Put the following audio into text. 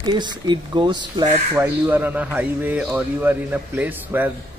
Case it goes flat while you are on a highway or you are in a place where